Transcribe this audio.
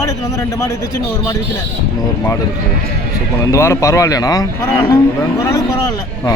மாடு எடுத்துட்டு வந்து ரெண்டு மாடு வித்துச்சு, இன்னும் ஒரு மாடு விற்கல. இன்னொரு மாடு இருக்குது. சூப்பர். இந்த வாரம் பரவாயில்லையாண்ணா? பரவாயில்ல, ஓரளவுக்கு பரவாயில்ல.